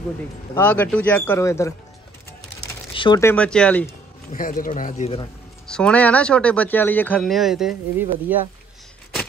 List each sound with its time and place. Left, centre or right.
0.6 s speech: centre
2.9 s speech: centre
4.3 s speech: left
5.7 s speech: centre